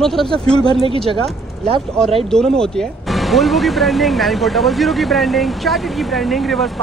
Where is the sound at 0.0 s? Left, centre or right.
Centre.